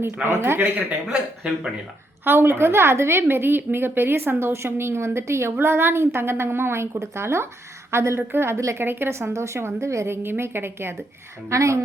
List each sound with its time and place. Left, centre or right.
0.3 s a woman's voice: right
2.2 s a woman's voice: right
11.4 s a woman's voice: right